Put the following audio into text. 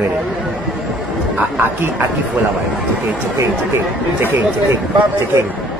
Miren. Aquí fue la vaina. Chequen, chequen, chequen, chequen, chequen, chequen.